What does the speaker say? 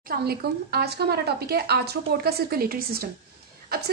अस्सलाम वालेकुम। आज का हमारा टॉपिक है आर्थ्रोपोड का सर्कुलेटरी सिस्टम। अब।